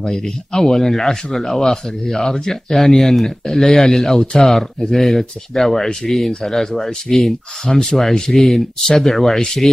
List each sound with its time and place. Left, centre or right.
0.0 s speech: centre